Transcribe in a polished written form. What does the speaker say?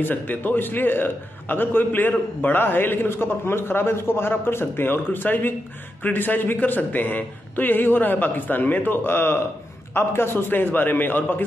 सकते। तो इसलिए अगर कोई प्लेयर बड़ा है लेकिन उसका परफॉर्मेंस ख़राब है तो उसको बाहर आप कर सकते हैं और क्रिटिसाइज भी कर सकते हैं। तो यही हो रहा है पाकिस्तान में। तो आप क्या सोचते हैं इस बारे में? और पाकिस्तान